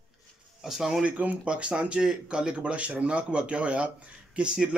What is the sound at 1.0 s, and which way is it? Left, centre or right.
Speech, right.